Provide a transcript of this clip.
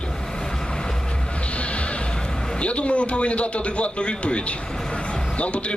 Я думаю, ми повинні дати адекватну відповідь. Нам потрібно.